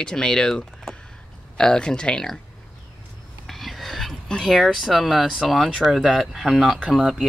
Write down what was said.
Tomato container. Here's some cilantro that have not come up yet.